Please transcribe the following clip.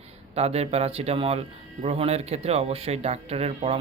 তাদের প্যারাসিটামল গ্রহণের ক্ষেত্রে অবশ্যই ডাক্তারের পরামর্শ।